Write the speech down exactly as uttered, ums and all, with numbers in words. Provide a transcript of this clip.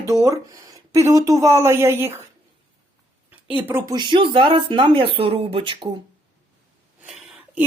Підготувала я їх і пропущу зараз на м'ясорубочку.